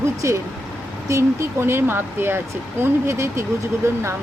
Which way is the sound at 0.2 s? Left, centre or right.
Right.